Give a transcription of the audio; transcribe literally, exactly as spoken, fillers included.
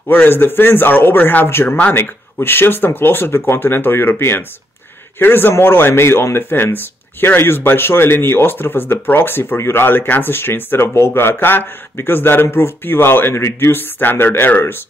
Whereas the Finns are over half Germanic, which shifts them closer to continental Europeans. Here is a model I made on the Finns. Here I use Bolshoi Olenyi Ostrov as the proxy for Uralic ancestry instead of Volga Oka because that improved p-value and reduced standard errors.